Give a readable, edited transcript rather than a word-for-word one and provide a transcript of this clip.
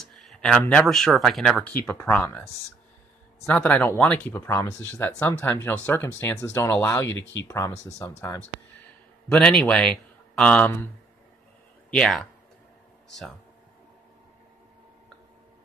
And I'm never sure if I can ever keep a promise. It's not that I don't want to keep a promise, it's just that sometimes, you know, circumstances don't allow you to keep promises sometimes. But anyway, yeah. So.